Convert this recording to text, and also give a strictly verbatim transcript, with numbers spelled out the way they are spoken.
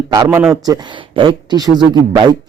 তার মানে হচ্ছে একটি সুজুকি বাইক।